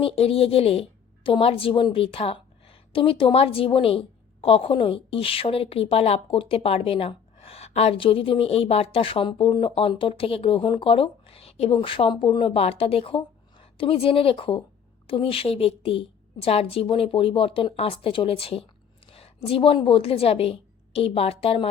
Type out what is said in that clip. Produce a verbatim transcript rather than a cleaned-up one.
এড়িয়ে গেলে তোমার জীবন বৃথা। তুমি তোমার জীবনেই কখনোই ঈশ্বরের কৃপা লাভ করতে পারবে না। আর যদি তুমি এই বার্তা সম্পূর্ণ অন্তর থেকে গ্রহণ করো এবং সম্পূর্ণ বার্তা দেখো, তুমি জেনে রেখো তুমি সেই ব্যক্তি যার জীবনে পরিবর্তন আসতে চলেছে। জীবন বদলে যাবে এই বার্তার।